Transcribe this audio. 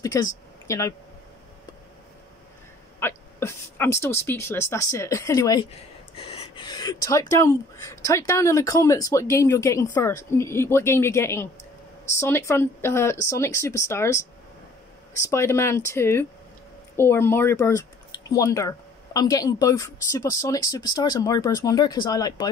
Because, you know, I'm still speechless, that's it. Anyway, type down in the comments what game you're getting first, what game you're getting. Sonic Superstars, Spider-Man 2, or Mario Bros. Wonder. I'm getting both Super Sonic Superstars and Mario Bros. Wonder because I like both.